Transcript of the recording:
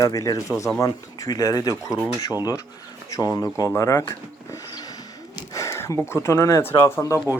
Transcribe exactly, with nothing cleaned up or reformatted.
O zaman tüyleri de kurumuş olur çoğunluk olarak. Bu kutunun etrafında boş.